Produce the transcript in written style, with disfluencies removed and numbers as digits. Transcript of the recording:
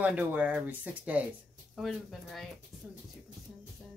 Underwear every 6 days. I would have been right. 72% said.